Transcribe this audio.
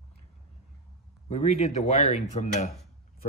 We redid the wiring from the